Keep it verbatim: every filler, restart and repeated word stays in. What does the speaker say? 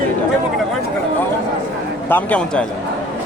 দাম কেমন চাইলেন?